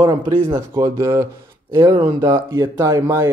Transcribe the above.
Moram priznat, kod Elronda je taj